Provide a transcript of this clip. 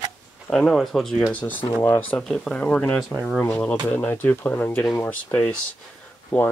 I know I told you guys this in the last update, but I organized my room a little bit, and I do plan on getting more space.